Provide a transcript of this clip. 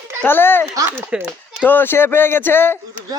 তাহলে তো সে পেয়ে গেছে।